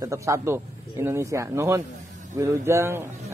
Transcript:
Tetap satu Indonesia. Nuhun, wilujeng.